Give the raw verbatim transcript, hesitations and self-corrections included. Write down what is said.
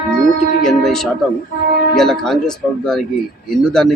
నూటికి ఎనభై శాతం ఇలా కాంగ్రెస్ ప్రభుత్వానికి ఎన్నుదన్ని.